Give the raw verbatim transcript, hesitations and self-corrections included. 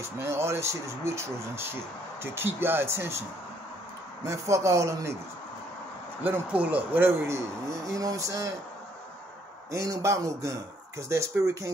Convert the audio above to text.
Man. All that shit is rituals and shit to keep y'all attention. Man, fuck all them niggas. Let them pull up, whatever it is. You know what I'm saying? Ain't about no gun. Because that spirit can't.